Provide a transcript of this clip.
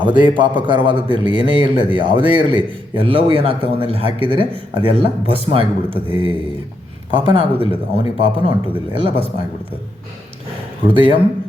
ಯಾವುದೇ ಪಾಪಕರವಾದದ್ದಿರಲಿ, ಏನೇ ಇರಲಿ, ಅದು ಯಾವುದೇ ಇರಲಿ, ಎಲ್ಲವೂ ಏನಾಗ್ತವೆ ಅವನಲ್ಲಿ ಹಾಕಿದರೆ ಅದೆಲ್ಲ ಭಸ್ಮ ಆಗಿಬಿಡ್ತದೆ. ಪಾಪನ ಆಗೋದಿಲ್ಲ ಅದು, ಅವನಿಗೆ ಪಾಪನೂ ಅಂಟೋದಿಲ್ಲ, ಎಲ್ಲ ಭಸ್ಮ ಆಗಿಬಿಡ್ತದೆ. ಹೃದಯಂ.